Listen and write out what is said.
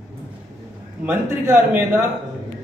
మంత్రి గారి మీద.